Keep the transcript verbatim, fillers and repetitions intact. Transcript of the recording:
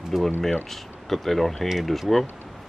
Doing mounts. Got that on hand as well.